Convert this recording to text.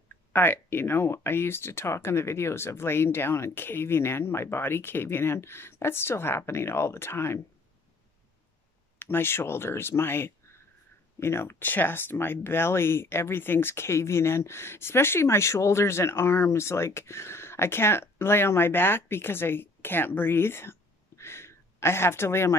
I used to talk in the videos of laying down and caving in, my body caving in. That's still happening all the time. My shoulders, my chest, my belly, everything's caving in, especially my shoulders and arms. Like, I can't lay on my back because I can't breathe. I have to lay on my